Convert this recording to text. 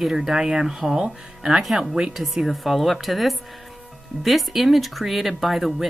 Diane Hall, and I can't wait to see the follow-up to this. This image created by the